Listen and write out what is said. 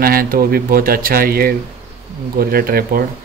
है तो वो भी बहुत अच्छा है ये गोरिल्ला ट्राइपॉड।